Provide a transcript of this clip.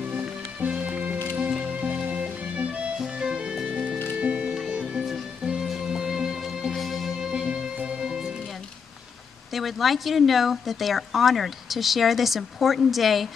They would like you to know that they are honored to share this important day